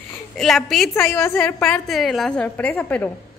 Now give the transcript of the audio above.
La pizza iba a ser parte de la sorpresa, pero